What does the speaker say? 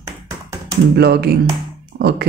Blogging. Okay.